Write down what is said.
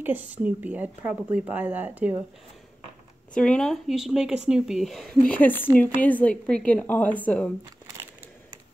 A Snoopy. I'd probably buy that too. Serena, you should make a Snoopy because Snoopy is like freaking awesome.